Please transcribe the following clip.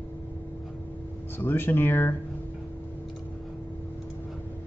Solution here.